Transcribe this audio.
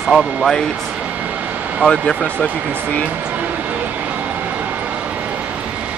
All the lights, all the different stuff you can see.